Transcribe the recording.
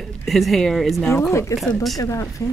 His hair is now Hey, look, it's a book about.